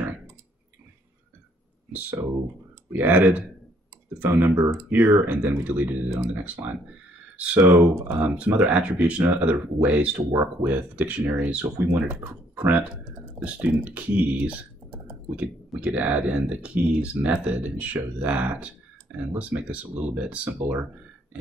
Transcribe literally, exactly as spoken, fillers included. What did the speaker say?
And so we added the phone number here, and then we deleted it on the next line. So um, some other attributes and other ways to work with dictionaries. So if we wanted to print the student keys, we could we could add in the keys method and show that. And let's make this a little bit simpler.